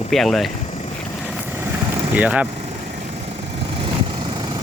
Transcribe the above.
เปรี้ยงเลย เดี๋ยวครับ